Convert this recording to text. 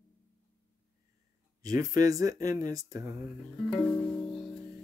Je faisais un instant.